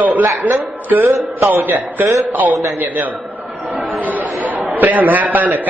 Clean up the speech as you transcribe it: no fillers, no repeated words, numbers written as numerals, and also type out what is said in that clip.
លៈហ្នឹងគឺតូចគឺប្អូនណាញាតិញោម។ ព្រះមហាបាណក